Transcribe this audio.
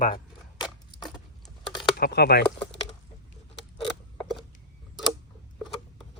บาท พับเข้าไป